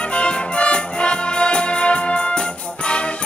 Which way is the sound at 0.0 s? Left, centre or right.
Left.